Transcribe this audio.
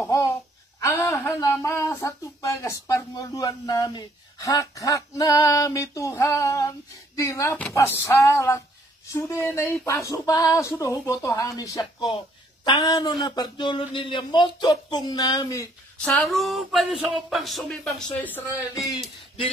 Ho, aha na masa tu bagas parngoluan nami, hak-hak nami Tuhan, dirampas halak, sudena i pasu-pasu do huboto hami sian Ho. Tano na parjolo nilehonMi tu ompung nami, sarupa do songon bangsoMi bangso Israel i,